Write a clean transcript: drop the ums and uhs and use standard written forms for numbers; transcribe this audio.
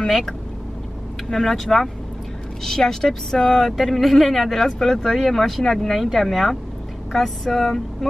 Mac, mi-am luat ceva și aștept să termine nenea de la spălătorie mașina dinaintea mea ca să mă